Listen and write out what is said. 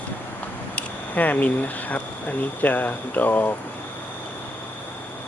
5 มิลนะครับ อันนี้จะดอก